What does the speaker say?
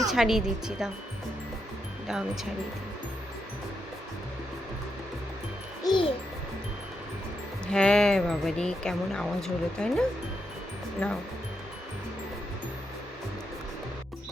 ছাড়িয়ে দিচ্ছি, দাও দাও, আমি ছাড়িয়ে দিই। হ্যাঁ বাবারে, কেমন আওয়াজ হলো তাই না? নাও।